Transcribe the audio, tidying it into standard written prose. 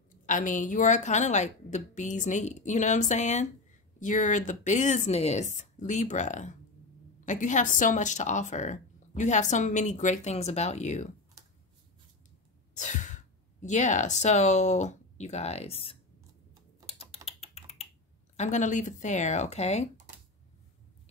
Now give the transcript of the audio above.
I mean, you are kind of like the bee's knee. You know what I'm saying? You're the business, Libra. Like, you have so much to offer. You have so many great things about you. Yeah, so you guys, I'm going to leave it there, okay?